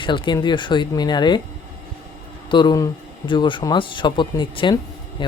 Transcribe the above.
কেন্দ্রীয় শহীদ মিনারে তরুণ যুব সমাজ শপথ নিচ্ছেন।